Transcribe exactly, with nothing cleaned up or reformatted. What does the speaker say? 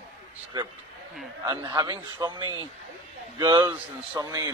Script. And having so many girls and so many.